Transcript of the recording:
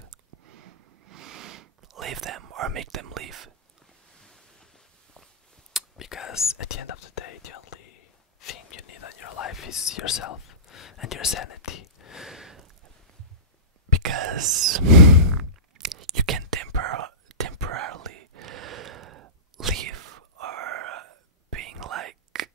Leave them or make them leave. Because at the end of the day, the only thing you need on your life is yourself and your sanity. Because you can tempor temporarily live or being like.